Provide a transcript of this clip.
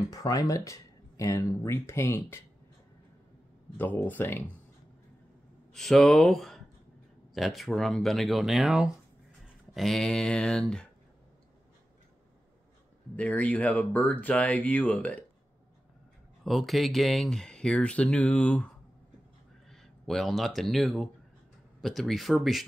Prime it and repaint the whole thing. So that's where I'm going to go now. And there you have a bird's eye view of it. Okay, gang, here's the new, well, not the new, but the refurbished